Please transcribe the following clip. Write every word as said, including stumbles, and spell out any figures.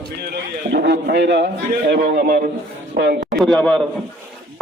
যুবক ভাইরা এবং আমার প্রাণ আমার।